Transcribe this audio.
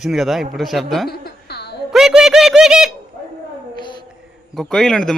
వచ్చింది కదా ఇప్పుడు శబ్దం. కుయ్ కుయ్ కుయ్ కుయ్ కుయ్. ఇంకో కోయిలు ఉంటుంది.